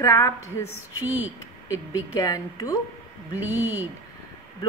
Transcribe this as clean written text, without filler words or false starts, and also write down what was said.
Scraped his cheek. It began to bleed.